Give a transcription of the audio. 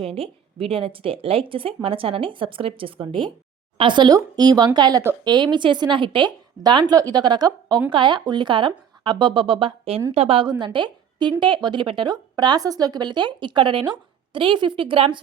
చేయండి. వీడియో నచ్చితే లైక్ చేసి మన ఛానల్ని సబ్స్క్రైబ్ చేసుకోండి. అసలు ఈ వంకాయలతో ఏమి చేసినా హిట్టే. దాంట్లో ఇదొక రకం వంకాయ ఉల్లికారం. అబ్బబ్బబ్బబ్బా ఎంత బాగుందంటే తింటే వదిలిపెట్టరు. ప్రాసెస్లోకి వెళితే ఇక్కడ నేను 350 గ్రామ్స్.